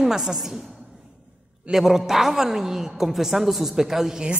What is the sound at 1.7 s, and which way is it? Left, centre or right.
A man's voice, centre.